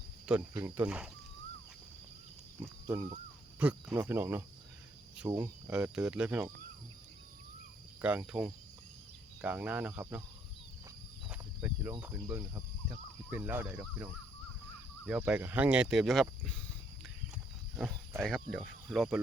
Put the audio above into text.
ต้นผึ้งต้นบักผึกเนาะพี่น้องเนาะ สูงเติดเลยพี่น้อง กลางท่งกลางนาเนาะครับเนาะ ไปสิลองขึ้นเบิ่งนะครับ จักสิเป็นราวใดดอกพี่น้อง เดี๋ยวไปก็ฮังใหญ่เติบอยู่ครับ เอาไปครับ เดี๋ยวรอ